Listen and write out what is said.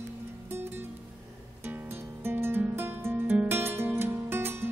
(no speech)